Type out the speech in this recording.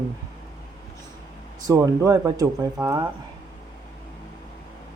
ส่วนด้วยประจุไฟฟ้า